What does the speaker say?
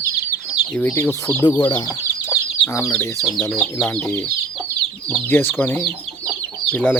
వీటికి ఫుడ్ కూడా ఆల్రెడీ సద్దలు ఇలాంటివి బుక్ చేసుకొని పిల్లలు.